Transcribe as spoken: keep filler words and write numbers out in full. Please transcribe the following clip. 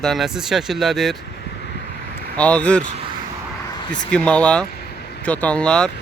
Dənəsiz şəkildədir. Ağır diski mala, kotanlar.